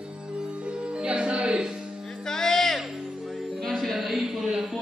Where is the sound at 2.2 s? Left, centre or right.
Centre.